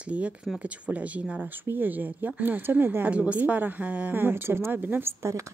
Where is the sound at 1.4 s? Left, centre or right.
Right.